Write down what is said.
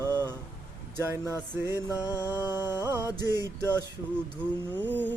যায় না সে না যেইটা শুধু।